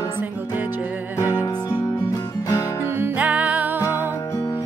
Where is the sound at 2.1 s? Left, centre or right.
Left.